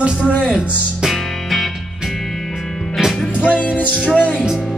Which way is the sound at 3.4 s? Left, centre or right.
Left.